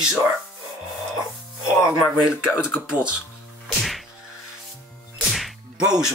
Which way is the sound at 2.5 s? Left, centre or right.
Left.